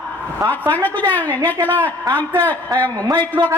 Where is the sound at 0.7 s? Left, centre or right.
Left.